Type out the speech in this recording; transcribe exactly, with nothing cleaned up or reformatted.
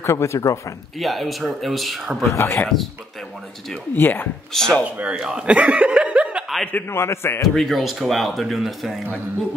Club with your girlfriend? Yeah, it was her. It was her birthday. Okay. That's what they wanted to do. Yeah. So that's very odd. I didn't want to say it. Three girls go out. They're doing their thing. Like, mm-hmm.